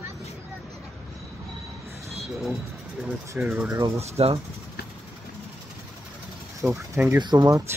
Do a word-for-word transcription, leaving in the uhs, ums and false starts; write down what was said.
তো এই হচ্ছে রোডের অবস্থা। So thank you so much.